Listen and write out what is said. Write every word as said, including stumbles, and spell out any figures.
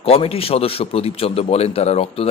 কমিটির সদস্য প্রদীপ চন্দ্র বলেন, তারা রক্তদান।